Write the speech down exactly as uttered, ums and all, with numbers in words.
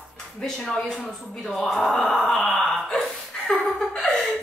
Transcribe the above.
Invece no, io sono subito... Ah!